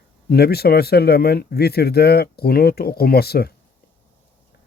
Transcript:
Nebi sallallahu aleyhi ve sellem'in vitirde kunut okuması.